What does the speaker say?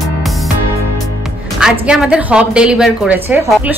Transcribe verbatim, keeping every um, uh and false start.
আজকে আমাদের হব ডেলিভার করেছে। হবগুলো।